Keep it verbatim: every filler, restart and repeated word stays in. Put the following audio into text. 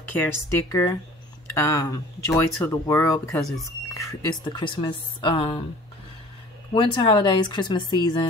Care sticker. Um, joy to the world, because it's it's the Christmas, um, winter holidays, Christmas season.